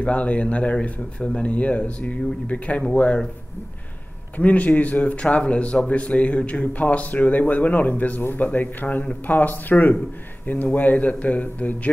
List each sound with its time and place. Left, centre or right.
0.0 s speech: left
4.4 s speech: left